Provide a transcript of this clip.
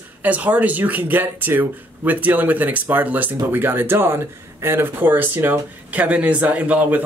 As hard as you can get to with dealing with an expired listing, but we got it done. And of course, you know, Kevin is involved with